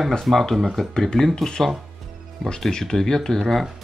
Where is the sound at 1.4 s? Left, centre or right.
Centre.